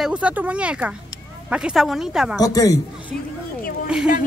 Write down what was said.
¿Te gustó tu muñeca? Va que está bonita, va. Ok. Sí, qué bonita.